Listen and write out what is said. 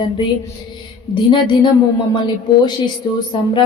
తండ్రి, దినదినము మమ్మల్ని పోషిస్తూ.